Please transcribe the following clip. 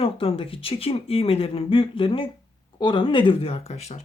Noktalarındaki çekim ivmelerinin büyüklüklerinin oranı nedir diyor arkadaşlar.